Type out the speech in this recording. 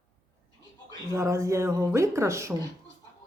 Зараз я його викрашу.